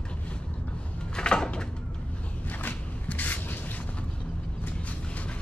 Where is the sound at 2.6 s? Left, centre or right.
Left.